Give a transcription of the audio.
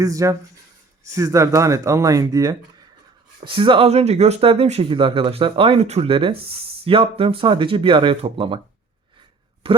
Dizeceğim. Sizler daha net anlayın diye. Size az önce gösterdiğim şekilde arkadaşlar aynı türleri yaptığım sadece bir araya toplamak.